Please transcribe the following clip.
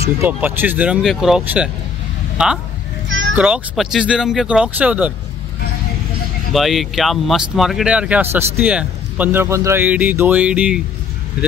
Super 25 दिरहम के Crocs है। हाँ क्रॉक्स 25 दिरहम के क्रॉक्स है उधर। भाई क्या मस्त मार्केट है यार, क्या सस्ती है। 15-15 AD, 2 AD।